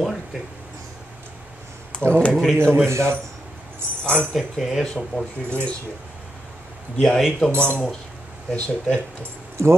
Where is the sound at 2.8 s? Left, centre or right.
Right.